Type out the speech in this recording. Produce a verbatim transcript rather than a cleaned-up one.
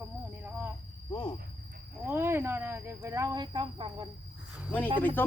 มือนี่ละอ้อ อืม โอ้ยนอนเดี๋ยวไปเล่าให้ต้อมฟังก่อน เมื่อนี้จะไปส้ม